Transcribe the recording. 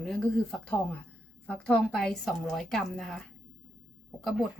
เรื่องก็คือฟักทองอ่ะ ฟักทองไป 200 กรัมนะคะ ก็บด